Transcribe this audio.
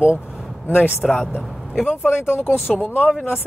Bom na estrada. E vamos falar então no consumo. 9 na